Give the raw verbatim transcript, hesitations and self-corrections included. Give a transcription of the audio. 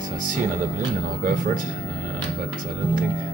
So I see another balloon and I'll go for it, uh, but I don't think.